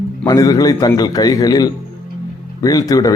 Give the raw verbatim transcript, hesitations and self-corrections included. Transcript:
மனிதர்களை தங்கள் கைகளில் வீழ்த்திவிட.